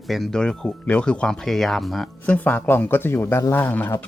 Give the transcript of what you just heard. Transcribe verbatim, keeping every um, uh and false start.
เป็นโดริคุหรือก็คือความพยายามนะฮะซึ่งฝากล่องก็จะอยู่ด้านล่างนะครับ